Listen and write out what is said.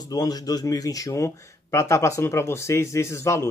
Do ano de 2021, para estar passando para vocês esses valores.